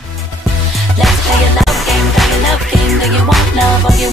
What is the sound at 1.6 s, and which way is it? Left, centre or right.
Music, centre.